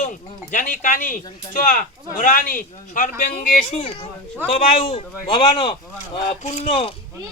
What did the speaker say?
জানি কানি চ ঘোরানি সর্বাঙ্গেষু তবায়ু ভবান পুণ্য।